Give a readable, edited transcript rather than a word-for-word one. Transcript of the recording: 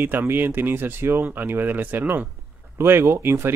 Y también tiene inserción a nivel del esternón. Luego, inferior.